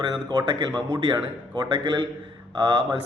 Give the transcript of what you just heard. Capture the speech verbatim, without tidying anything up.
പറയുന്നത് കോട്ടക്കൽ മമ്മൂട്ടിയാണ്. കോട്ടക്കലിൽ ആ, മത്സ.